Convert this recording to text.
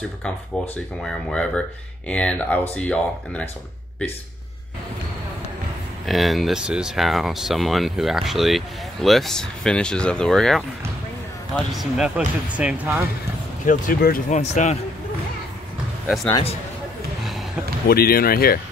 Super comfortable, so you can wear them wherever. And I will see y'all in the next one. Peace. And this is how someone who actually lifts finishes of the workout. Watching some Netflix at the same time. Killed two birds with one stone. That's nice. What are you doing right here?